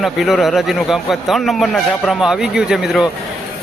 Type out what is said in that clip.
Pillar હરાજીનું કામકાજ 3 નંબરના છાપરામાં આવી ગયું છે મિત્રો.